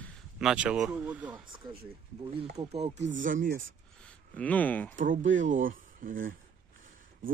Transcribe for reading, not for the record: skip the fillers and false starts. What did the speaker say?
Начало. Що вода, скажи, бо він попав під заміс, Ну, пробило.